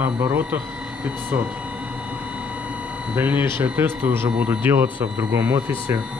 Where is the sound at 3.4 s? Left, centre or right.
Right.